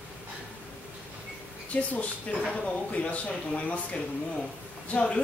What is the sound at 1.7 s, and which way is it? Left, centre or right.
Speech, left.